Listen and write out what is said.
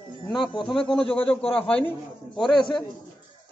না, প্রথমে কোনো যোগাযোগ করা হয়নি, পরে এসে।